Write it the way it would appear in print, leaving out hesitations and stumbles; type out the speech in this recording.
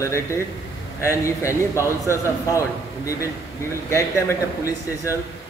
Tolerated, and if any bouncers are found, we will get them at a police station.